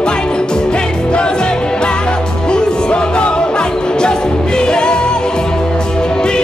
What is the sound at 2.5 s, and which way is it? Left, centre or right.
Music, left.